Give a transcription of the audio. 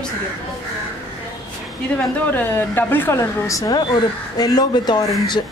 இது வந்து ஒரு double colour rose, ஒரு yellow with orange.